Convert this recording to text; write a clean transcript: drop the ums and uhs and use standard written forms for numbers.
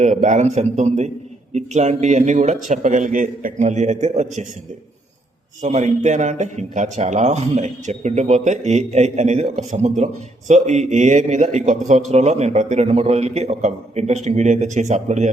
Balance ఎంత ఉంది, ఇట్లాంటివన్నీ కూడా చెప్పగలిగే టెక్నాలజీ అయితే వచ్చేసింది. సో మరి ఇంతేనా అంటే ఇంకా చాలా ఉన్నాయి. చెప్పుకుంటూ పోతే ఏఐ అనేది ఒక సముద్రం. సో ఈ ఏఐ మీద ఈ కొత్త సంవత్సరంలో నేను ప్రతి 2-3 రోజులకి ఒక ఇంట్రెస్టింగ్ వీడియో అయితే చేసి అప్లోడ్ చేస్తాను.